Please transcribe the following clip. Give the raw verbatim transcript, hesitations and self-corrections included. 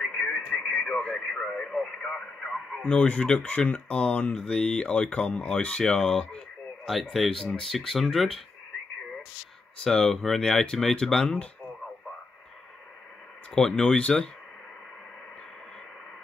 Noise reduction on the ICOM I C R eight thousand six hundred. So we're in the eighty meter band. It's quite noisy.